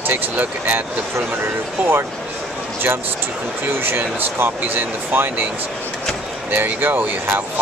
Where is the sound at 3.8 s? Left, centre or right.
Right.